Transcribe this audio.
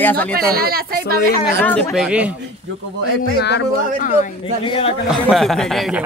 No, pero la de la ceiba, ¿Dónde pegué? Yo como, ¿cómo va a ver yo? ¿Quién era que no pegué, viejo?